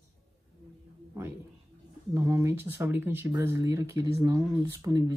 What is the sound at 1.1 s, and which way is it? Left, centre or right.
Speech, centre.